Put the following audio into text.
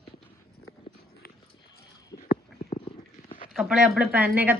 कपड़े वपड़े पहनने का।